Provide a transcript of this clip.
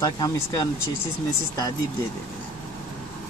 ताकि हम इसका चेसिस मेसिस तादीब दे दें।